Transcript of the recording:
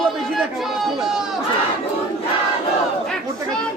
বেশি দেখা।